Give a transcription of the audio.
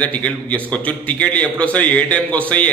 Ticket book చేసుకోవచ్చు. టికెట్లు ఎప్పుడు వస్తాయి, ఏ టైంకి వస్తాయి,